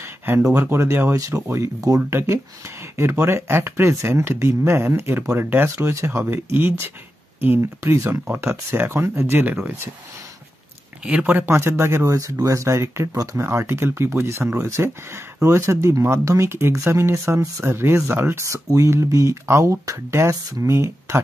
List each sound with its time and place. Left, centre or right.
0.0 s a sound: right
0.5 s speech: right
11.1 s speech: centre
11.4 s speech: right
13.5 s speech: right